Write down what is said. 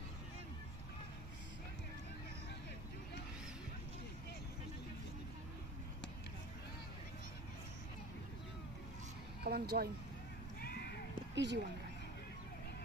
Come on, join. Easy one, guys.